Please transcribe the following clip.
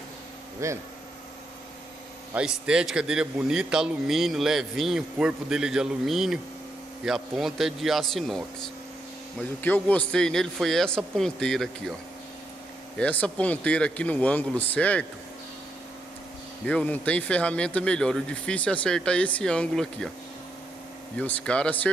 Tá vendo? A estética dele é bonita, alumínio, levinho, o corpo dele é de alumínio e a ponta é de aço inox. Mas o que eu gostei nele foi essa ponteira aqui, ó. Essa ponteira aqui no ângulo certo, meu, não tem ferramenta melhor. O difícil é acertar esse ângulo aqui, ó. E os caras acertaram.